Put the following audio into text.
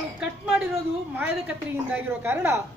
Cut ಮಾಡಿರೋದು ಮಾಯದ ಕತ್ತರಿಯಿಂದಾಗಿರೋ ಕಾರಣ.